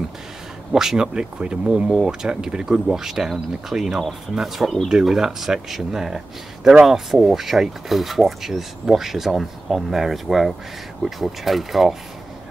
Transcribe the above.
Washing up liquid and warm water and give it a good wash down and a clean off, and that's what we'll do with that section there. There are four shake-proof washers on there as well, which will take off.